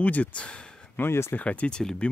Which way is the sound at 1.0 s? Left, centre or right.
Left.